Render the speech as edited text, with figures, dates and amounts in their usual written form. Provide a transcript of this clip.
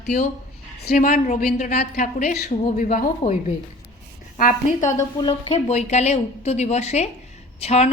আত্মীয় শ্রীমান রবীন্দ্রনাথ ঠাকুরের শুভ বিবাহ হইবে। আপনি তদুপলক্ষে বৈকালে উক্ত দিবসে 6।